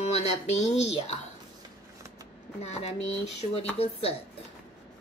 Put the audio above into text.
On up in here. Know what I mean? Shorty, what's up?